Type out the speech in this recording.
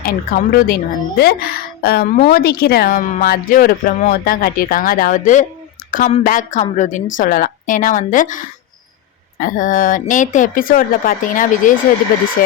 And Kamrudeen வந்து மோதிக்கிற மாதிரி ஒரு ப்ரொமோ தான் காட்டியிருக்காங்க. அதாவது கம்பேக் கம்ருதீன் சொல்லலாம். ஏன்னா வந்து நேற்று எபிசோடில் பார்த்தீங்கன்னா விஜய் சேதுபதி.